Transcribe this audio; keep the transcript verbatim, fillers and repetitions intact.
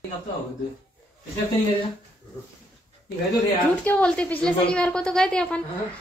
एक हफ्ता हो गया, पिछले हफ्ते नहीं गए थे? नहीं गए तो थे यार। झूठ क्यों बोलते, पिछले शनिवार को तो गए थे अपन। हाँ।